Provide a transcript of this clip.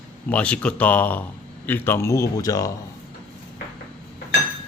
맛있겠다. 일단 먹어보자.